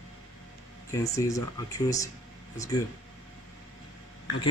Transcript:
You can see the accuracy is good. Okay.